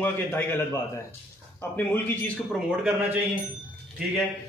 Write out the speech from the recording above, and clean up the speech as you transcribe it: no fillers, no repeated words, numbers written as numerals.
कि इंतहाई गलत बात है। अपने मुल्क की चीज़ को प्रमोट करना चाहिए, ठीक है।